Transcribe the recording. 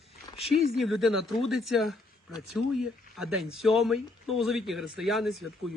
6 днів людина трудиться, працює, а день сьомий новозавітні християни святкують.